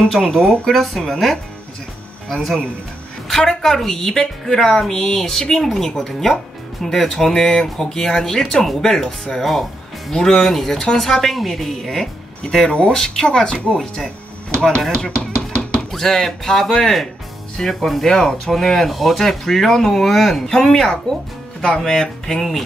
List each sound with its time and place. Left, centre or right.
0.2 s speech: centre
15.0 s chopping: centre
15.9 s speech: centre